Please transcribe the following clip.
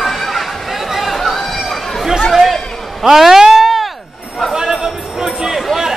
E o joelho. Aê! Agora vamos explodir, bora!